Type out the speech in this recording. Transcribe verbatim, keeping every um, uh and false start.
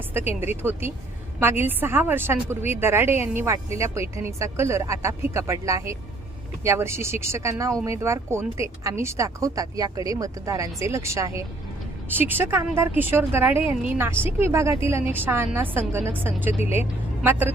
जास्त केंद्रित होती. मागील सहा वर्षांपूर्वी दराडे यांनी वाटलेल्या पैठणीचा कलर आता फिका पडला आहे. यावर्षी शिक्षकांना उमेदवार कोणते आमिष दाखवतात याकडे मतदारांचे लक्ष आहे. शिक्षक आमदार किशोर दराडे यांनी नाशिक विभागातील अनेक शाळांना संगणक संच दिले, मात्र.